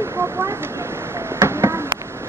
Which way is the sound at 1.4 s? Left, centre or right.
Right.